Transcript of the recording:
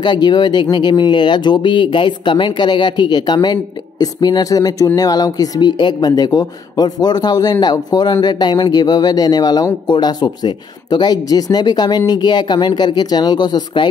का give away देखने के मिलेगा। जो भी गाइस कमेंट करेगा, ठीक है, कमेंट स्पिनर से मैं चुनने वाला हूँ किसी भी एक बंदे को और 4400 diamond give away देने वाला हूँ कोडा शॉप से। तो गाइस जिसने भी कमेंट नहीं किया है कमेंट करके चैनल को सब्सक्राइब।